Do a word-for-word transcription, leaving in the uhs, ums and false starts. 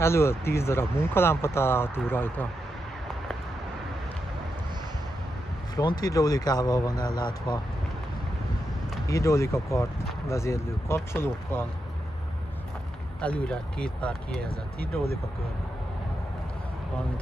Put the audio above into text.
Elől tíz darab munkalámpa található rajta. Fronthidraulikával van ellátva, hidraulikakart vezérlő kapcsolókkal, előre két pár kihelyezett hidraulikakör, valamint.